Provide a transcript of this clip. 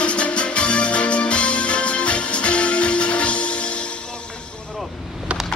Слава українському народу!